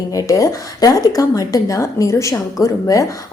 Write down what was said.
அப்படின்னுட்டு ராதிகா மட்டும்தான் நிரோஷாவுக்கு ரொம்ப